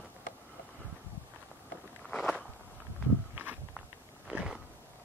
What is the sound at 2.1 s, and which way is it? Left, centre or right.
Walk, centre.